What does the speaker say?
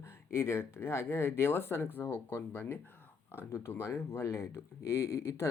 ಈಡೇರುತ್ತದೆ. ಹಾಗೆ ದೇವಸ್ಥಾನಕ್ಕೆ ಸಹ ಹೋಗ್ಕೊಂಡು ಬನ್ನಿ, ಅದು ತುಂಬಾ ಒಳ್ಳೆಯದು. ಈ ಈ ಥರ.